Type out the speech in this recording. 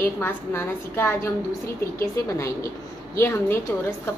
एक मास्क बनाना सीखा, आज हम दूसरी तरीके से बनाएंगे। ये हमने चौरस।